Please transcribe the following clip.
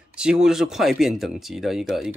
几乎就是快变等级的一个。